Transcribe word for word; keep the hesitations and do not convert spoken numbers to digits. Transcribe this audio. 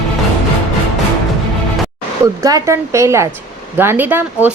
ઉદ્ઘાટન પહેલાં જ ગાંધીધામ.